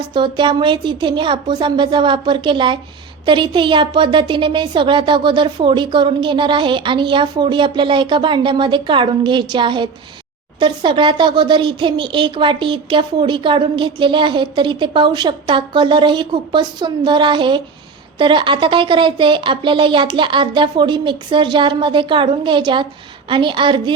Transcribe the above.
असतो, त्यामुळेच इथे मी हापूस आंब्याचा वापर केला आहे. तर इथे या पद्धतीने मी सगळ्यात अगोदर फोडी करून घेणार आहे आणि या फोडी आपल्याला एका भांड्यामध्ये काढून घ्यायच्या आहेत. तर सगळ्यात अगोदर इथे मी एक वाटी इतक्या फोडी काढून घेतलेल्या आहेत. तर इथे पाहू शकता कलरही खूपच सुंदर आहे. तर आता काय करायचं आहे आपल्याला, यातल्या अर्ध्या फोडी मिक्सर जारमध्ये काढून घ्यायच्यात आणि अर्धी